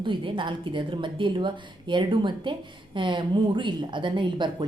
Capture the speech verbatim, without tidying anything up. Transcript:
ಇದೆ, ನಾಲ್ಕಿದೆ. ಅದರ ಮಧ್ಯೆ ಇರುವ ಎರಡು ಮತ್ತು ಮೂರು ಇಲ್ಲ, ಅದನ್ನು ಇಲ್ಲಿ ಬರ್ಕೊಳ್ಳಿ.